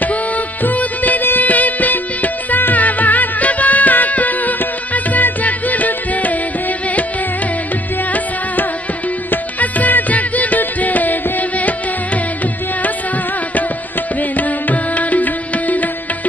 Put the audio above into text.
کوہ تیرے تے ساوا تباکو، اساں جگ لٹیرے وے تیں لٹیا ساکوں، اساں جگ لٹیرے وے تیں لٹیا ساکوں۔ وے نہ مار جھمراں۔